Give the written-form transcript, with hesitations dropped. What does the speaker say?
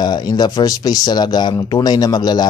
In the first place talaga, ang tunay na maglalaki.